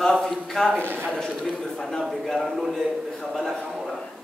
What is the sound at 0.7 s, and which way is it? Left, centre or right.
Speech, right.